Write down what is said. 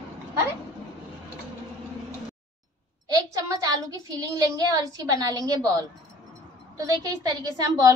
अरे 1 चम्मच आलू की फीलिंग लेंगे और इसकी बना लेंगे बॉल। तो देखिए इस तरीके से हम बॉल।